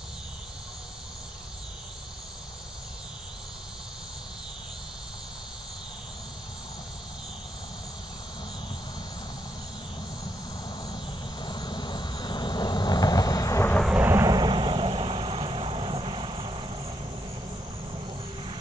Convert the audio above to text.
(no speech)